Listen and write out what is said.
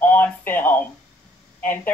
on film. And